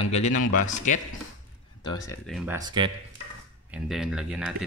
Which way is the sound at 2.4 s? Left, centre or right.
Centre.